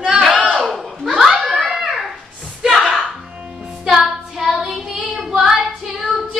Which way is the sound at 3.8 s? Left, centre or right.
Centre.